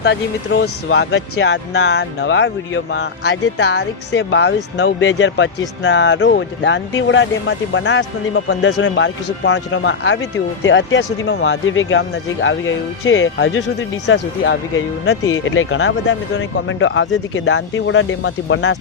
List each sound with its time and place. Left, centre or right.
0.0 s speech: left
15.4 s speech: left